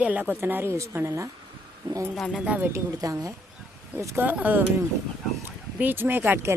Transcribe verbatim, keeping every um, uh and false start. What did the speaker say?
எல்லா கொத்தனாரும் யூஸ் பண்ணலாம். இந்த அண்ணன் தான் வெட்டி கொடுத்தாங்க. इसको बीच में काट के।